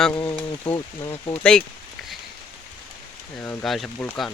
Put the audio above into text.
Ng putik. Galing sa bulkan.